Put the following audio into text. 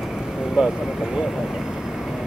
Vi bara sätta ner här.